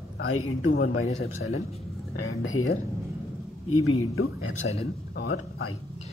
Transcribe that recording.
I into 1 minus epsilon, and here EB into epsilon or I.